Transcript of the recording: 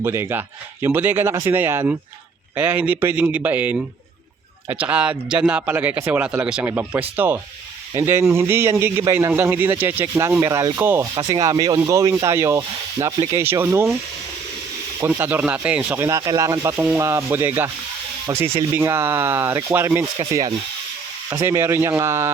Bodega. Yung bodega na kasi na yan, kaya hindi pwedeng gibain. At saka dyan napalagay kasi wala talaga siyang ibang pwesto. And then hindi yan gigibain hanggang hindi na check ng Meralco. Kasi nga may ongoing tayo na application nung kontador natin. So kinakailangan pa tong bodega. Magsisilbing requirements kasi yan. Kasi meron niyang